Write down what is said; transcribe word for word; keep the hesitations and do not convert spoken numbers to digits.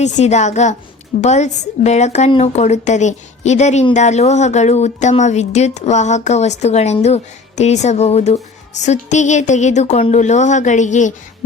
ಸಿದಾಗ bulb ಬೆಳಕನ್ನು ಕೊಡುತ್ತದೆ. ಇದರಿಂದ ಲೋಹಗಳು ಉತ್ತಮ ವಿದ್ಯುತ್ ವಾಹಕ ವಸ್ತುಗಳೆಂದು ತಿಳಿಸಬಹುದು. ಸುತ್ತಿಗೆ ತೆಗೆದುಕೊಂಡು ಲೋಹಗಳಿಗೆ.